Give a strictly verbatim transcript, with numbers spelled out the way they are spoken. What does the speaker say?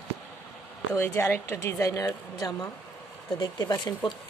তো এই যে আরেকটা ডিজাইনার জামা, তো দেখতে পাচ্ছেন।